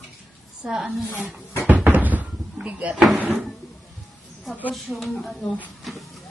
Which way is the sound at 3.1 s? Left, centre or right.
Right.